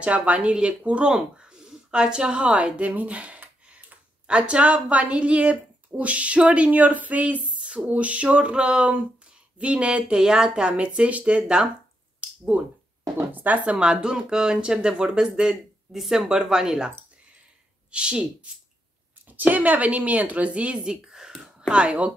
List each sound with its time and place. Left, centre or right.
0.0 s speech: right
1.1 s a woman's voice: centre
10.1 s speech: centre
10.7 s speech: right
12.2 s a sound: right
13.7 s speech: right
17.9 s speech: right
19.2 s speech: right
20.8 s speech: centre